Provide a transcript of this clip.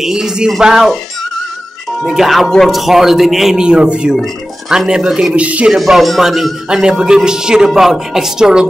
Easy route? Nigga, I worked harder than any of you. I never gave a shit about money. I never gave a shit about external.